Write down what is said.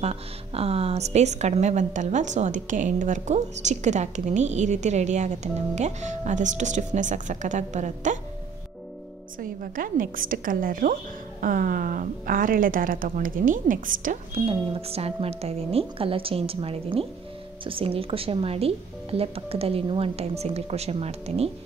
Space ಕಡಿಮೆ ಬಂತಲ್ವ, so ಅದಕ್ಕೆ ಎಂಡ್ವರೆಗೂ ಚಿಕ್ಕದು ಹಾಕಿದ್ದೀನಿ. ಈ ರೀತಿ ರೆಡಿ ಆಗುತ್ತೆ ನಮಗೆ, ಆದಷ್ಟು ಸ್ಟಿಫ್ನೆಸ್ ಆಗಿ ಸಖತ್ತಾಗಿ ಬರುತ್ತೆ. ಸೊ ಇವಾಗ ನೆಕ್ಸ್ಟ್ ಕಲರು ಆರೆಳೆ ದಾರ ತೊಗೊಂಡಿದ್ದೀನಿ. ನೆಕ್ಸ್ಟ್ ನಾನು ಇವಾಗ ಸ್ಟಾರ್ಟ್ ಮಾಡ್ತಾಯಿದ್ದೀನಿ. ಕಲರ್ ಚೇಂಜ್ ಮಾಡಿದ್ದೀನಿ. So single crochet ಮಾಡಿ ಅಲ್ಲೇ ಪಕ್ಕದಲ್ಲಿ ಇನ್ನೂ ಒಂದು time single crochet ಮಾಡ್ತೀನಿ.